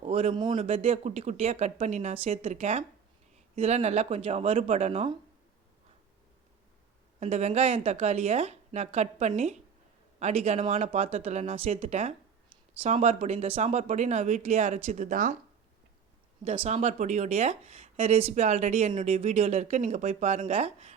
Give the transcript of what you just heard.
ஒரு 3 பெத்தையை குட்டி குட்டியாக கட் பண்ணி நான் சேர்த்துருக்கேன். இதெல்லாம் நல்லா கொஞ்சம் வறுபடணும். அந்த வெங்காயம் தக்காளியை நான் கட் பண்ணி அடிகனமான பாத்திரத்தில் நான் சேர்த்துட்டேன். சாம்பார் பொடி, இந்த சாம்பார் பொடி நான் வீட்லேயே அரைச்சது தான். இந்த சாம்பார் பொடியோடைய ரெசிபி ஆல்ரெடி என்னுடைய வீடியோவில் இருக்குது, நீங்கள் போய் பாருங்கள்.